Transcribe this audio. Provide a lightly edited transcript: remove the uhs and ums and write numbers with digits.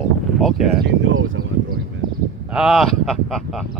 Okay. He knows I want to throw him in. Ah.